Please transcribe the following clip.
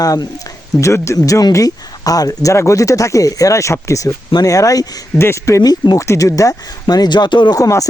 জঙ্গি, আর যারা গদিতে থাকে এরাই সব কিছু, মানে এরাই দেশপ্রেমী, মুক্তিযোদ্ধা, মানে যত রকম আছে।